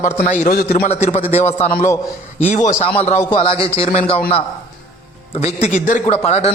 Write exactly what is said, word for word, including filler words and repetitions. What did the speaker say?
కనబడుతున్నాయి. ఈరోజు తిరుమల తిరుపతి దేవస్థానంలో ఈవో శ్యామలరావుకు అలాగే చైర్మన్గా ఉన్న వ్యక్తికి ఇద్దరికి కూడా పడడం.